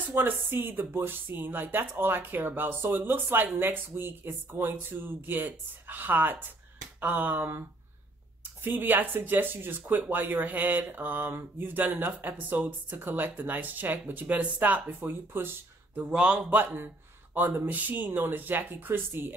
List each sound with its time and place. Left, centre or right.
0.0 s speech: right
8.6 s speech: right
16.0 s speech: centre